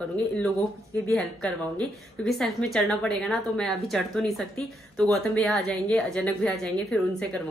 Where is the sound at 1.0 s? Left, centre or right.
Centre.